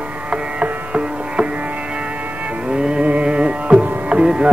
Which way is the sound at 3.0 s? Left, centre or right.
Right.